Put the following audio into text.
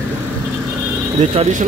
The traditional.